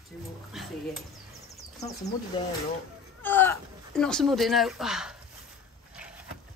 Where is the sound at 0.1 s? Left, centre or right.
Centre.